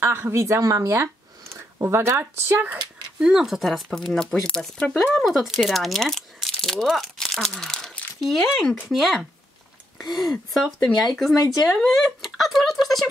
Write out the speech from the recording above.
Ach, widzę, mam je. Uwaga, ciach. No to teraz powinno pójść bez problemu to otwieranie. O, ach, pięknie. Co w tym jajku znajdziemy? Otwórz, otwórz, to się.